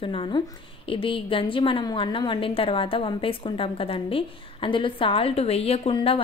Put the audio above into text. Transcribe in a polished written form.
ఇది గంజి మనము అన్నం వండిన తర్వాత వంపేసుకుంటాం కదండి, అందులో సాల్ట్ వేయకుండా.